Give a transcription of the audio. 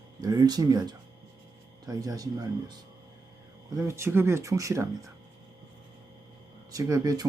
열심히 하죠. 자기 자신만을 위해서. 그 다음에 직업에 충실합니다. 직업에